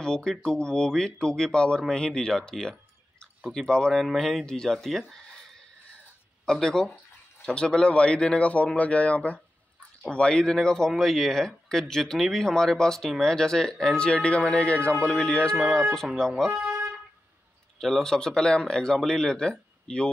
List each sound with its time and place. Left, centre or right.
0.0 s speech: centre
6.4 s speech: centre
17.7 s speech: centre